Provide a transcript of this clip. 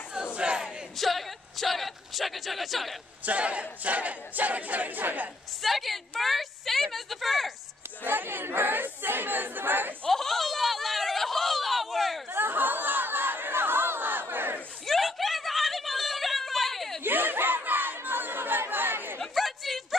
Chugga, chugga, chugga, chugga, chugga. Chugga, chugga, chugga, chugga, chugga. Second verse, same as the first. Second verse, same as the first. A whole lot louder, a whole lot worse. A whole lot louder, a whole lot worse. You can't ride in my little red wagon. You can't ride in my little red wagon. The front seat's